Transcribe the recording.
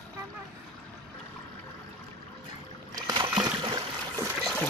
Tamam. Sıkıştır.